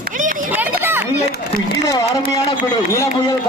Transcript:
இது அருமையான பிடி. இளம்புயல்.